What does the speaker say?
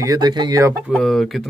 ये देखेंगे आप कितना।